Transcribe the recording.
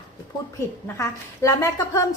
พูดผิดนะคะ แล้วแม่ก็เพิ่ม